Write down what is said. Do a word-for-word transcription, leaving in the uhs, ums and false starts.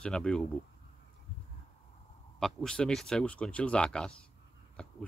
Si nabiju hubu. Pak už se mi chce, už skončil zákaz, tak už.